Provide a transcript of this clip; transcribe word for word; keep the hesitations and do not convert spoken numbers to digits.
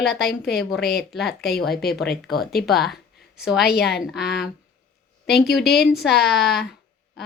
Wala tayong favorite. Lahat kayo ay favorite ko, 'di ba? So, ayan. Uh, thank you din sa